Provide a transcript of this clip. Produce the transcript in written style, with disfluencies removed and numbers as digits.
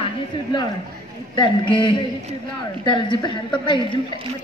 Dăn geh. Dăl jêh bah tât đây jêh.